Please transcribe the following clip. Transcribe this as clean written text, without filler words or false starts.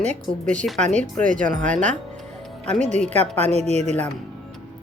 খুব বেশি পানির প্রয়োজন হয় না। আমি 2 কাপ পানি দিয়ে দিলাম।